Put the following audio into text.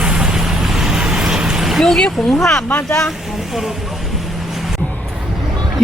여기 공화 맞아?